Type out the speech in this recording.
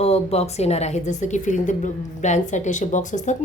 Box येणार आहे, जसं की fill in the ब्लँकसाठी असे बॉक्स असतात.